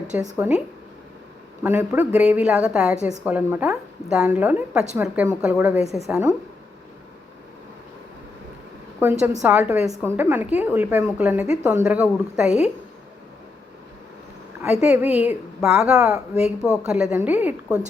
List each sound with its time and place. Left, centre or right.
0.3 s a woman's voice: centre
1.6 s a woman's voice: centre
9.4 s a woman's voice: centre
12.5 s a woman's voice: left
14.6 s a woman's voice: centre